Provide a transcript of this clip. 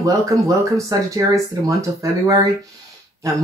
Welcome, welcome, Sagittarius, to the month of February.